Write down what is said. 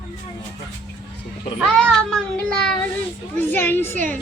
Super അല്ലേ? Mangala junction.